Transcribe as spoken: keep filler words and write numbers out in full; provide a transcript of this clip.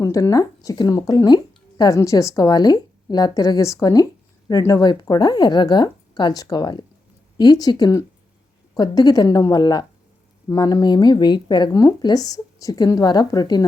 ఉంటున్న చికెన్ ముక్కల్ని టర్న్ చేసుకోవాలి. ఇలా తిరగేసుకొని రెండో వైపు కూడా ఎర్రగా కాల్చుకోవాలి. ఈ చికెన్ కొద్దిగా తినడం వల్ల మనమేమి వెయిట్ పెరగము, ప్లస్ చికెన్ ద్వారా ప్రోటీన్.